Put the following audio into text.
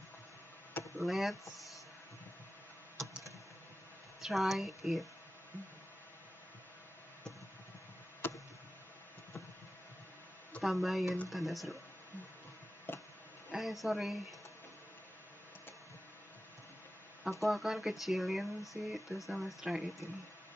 Let's try it. Tambahin tanda seru. Sorry. Aku akan kecilin si tulisan let's try it ini.